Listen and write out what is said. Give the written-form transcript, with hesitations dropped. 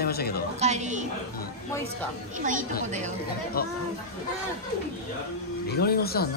いましたけど。おかえり。もういいっすか？今いいとこだよ。あ、リロリロさん。